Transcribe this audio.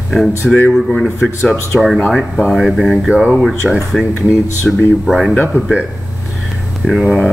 And today we're going to fix up Starry Night by Van Gogh, which I think needs to be brightened up a bit. You know,